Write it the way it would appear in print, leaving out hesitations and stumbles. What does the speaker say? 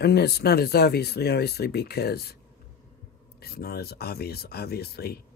And it's not as obviously, because it's not as obvious, obviously.